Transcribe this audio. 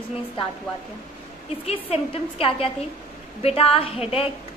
में स्टार्ट हुआ था। इसके सिम्टम्स क्या क्या थे बेटा? हेडेक,